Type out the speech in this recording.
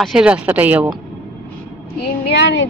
পাশের রাস্তাটাই যাবো। ইন্ডিয়ান।